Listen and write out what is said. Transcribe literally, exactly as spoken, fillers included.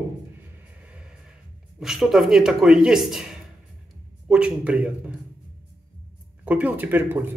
Что-то в ней такое есть, очень приятное. Купил, теперь пользуюсь.